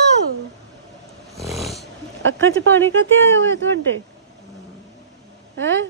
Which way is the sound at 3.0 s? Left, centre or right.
Right.